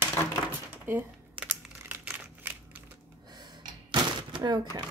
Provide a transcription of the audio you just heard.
Yeah. Okay.